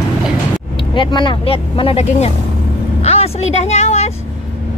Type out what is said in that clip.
Lihat mana dagingnya. Awas lidahnya, awas.